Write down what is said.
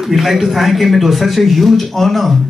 We'd like to thank him. It was such a huge honor.